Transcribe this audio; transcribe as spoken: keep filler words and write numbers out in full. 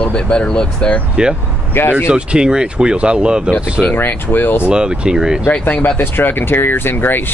Little bit better looks there. Yeah. Guys, there's those King Ranch wheels. I love those. Got the King Ranch wheels. Love the King Ranch. Great thing about this truck, interior's in great